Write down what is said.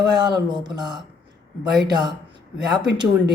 అవయవాల లోపల, బయట వ్యాపించి ఉండే.